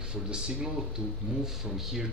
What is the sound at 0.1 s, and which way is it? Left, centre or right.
Speech, right.